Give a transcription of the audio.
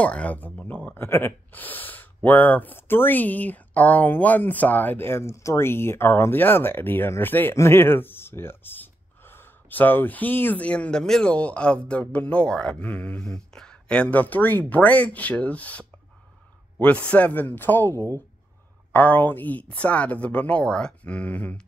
Of the menorah. Where three are on one side and three are on the other. Do you understand? Yes, yes. So he's in the middle of the menorah. Mm-hmm. And the three branches, with seven total, are on each side of the menorah. Mm-hmm.